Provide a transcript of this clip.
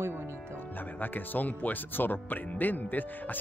Muy bonito. La verdad que son pues sorprendentes. Así